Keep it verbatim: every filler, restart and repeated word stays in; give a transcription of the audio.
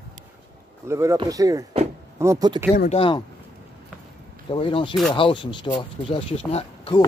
Live It Up is here. I'm gonna put the camera down. That way you don't see the house and stuff, because that's just not cool.